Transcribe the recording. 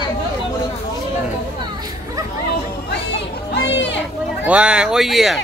Wah, oh iya.